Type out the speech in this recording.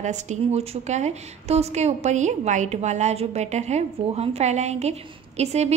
Steam हो चुका है तो उसके ऊपर ये वाइट वाला जो बैटर है वो हम फैलाएंगे। इसे भी।